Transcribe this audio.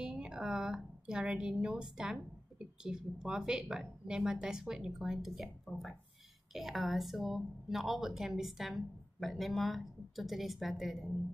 You already know STEM, it give you profit, but NEMA test word, you're going to get profit. Okay, so not all work can be STEM, but NEMA totally is better than